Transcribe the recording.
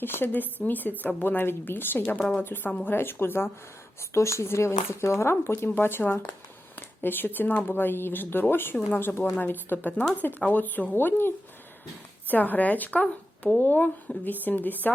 І ще десь місяць або навіть більше я брала цю саму гречку за 106 гривень за кілограм. Потім бачила, що ціна була її вже дорожчою, вона вже була навіть 115, а от сьогодні ця гречка по 80.